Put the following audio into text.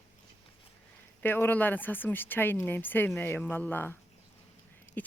Ve oraların sasımış çayını neyim sevmiyorum vallahi.